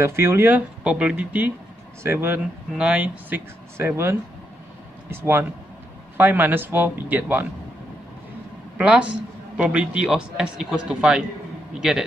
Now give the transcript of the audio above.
The failure probability 7, 9, 6, 7 is 1. 5 minus 4, we get 1. Plus probability of S equals to 5, we get that.